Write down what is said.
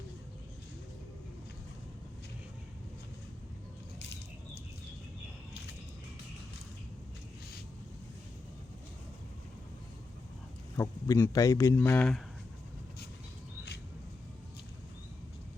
นกบินไปบินมา